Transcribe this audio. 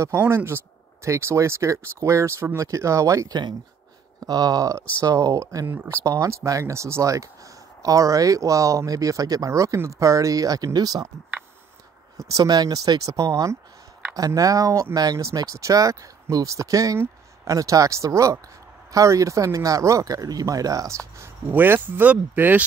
Opponent just takes away squares from the white king. So in response, Magnus is like, all right, well, maybe if I get my rook into the party, I can do something. So Magnus takes a pawn, and now Magnus makes a check, moves the king, and attacks the rook. How are you defending that rook, you might ask? With the bishop.